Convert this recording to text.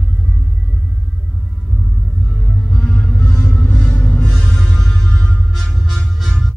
(no speech)